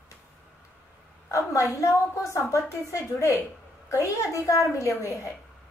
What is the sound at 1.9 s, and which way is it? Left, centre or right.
A woman's voice, left.